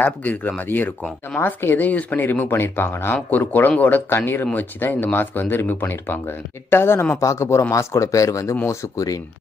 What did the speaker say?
ஆப்புக்கு இருக்கிற மாதிரியே இருக்கும். இந்த மாஸ்க்கை எதை யூஸ் பண்ணி ரிமூவ் பண்ணியிருப்பாங்கன்னா ஒரு குரங்கோட கண்ணீரை வச்சு தான் இந்த மாஸ்க் வந்து ரிமூவ் பண்ணியிருப்பாங்க. எட்டாவதா நம்ம பார்க்க போற மாஸ்கோட பேர் வந்து மோசுகுரின்.